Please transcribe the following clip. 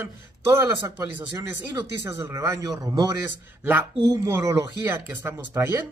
Todas las actualizaciones y noticias del rebaño, rumores, la humorología que estamos trayendo.